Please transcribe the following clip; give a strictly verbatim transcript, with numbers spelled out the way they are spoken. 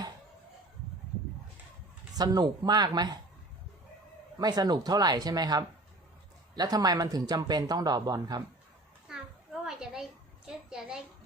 สนุกมากไหม ไม่สนุกเท่าไหร่ใช่ไหมครับ แล้วทำไมมันถึงจำเป็นต้องเดาะบอลครับ อ้าวก็ว่าจะได้ก็จะได้